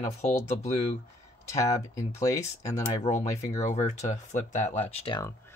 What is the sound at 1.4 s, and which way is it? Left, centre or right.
Speech, centre.